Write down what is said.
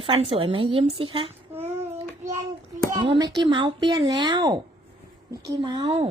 ฟันสวยไหมยิ้มสิคะ เปลี่ยนเปลี่ยน อ๋อแม็กกี้เมาส์เปลี่ยนแล้ว แม็กกี้เมาส์